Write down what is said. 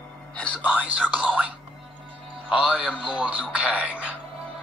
His eyes are glowing. I am Lord Liu Kang.